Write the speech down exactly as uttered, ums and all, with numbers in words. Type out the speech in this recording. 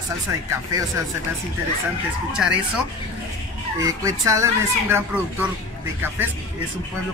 Salsa de café, o sea, se me hace interesante escuchar eso. Eh, Cuetzalan es un gran productor de cafés, es un pueblo.